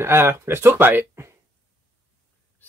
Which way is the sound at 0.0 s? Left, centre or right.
Right.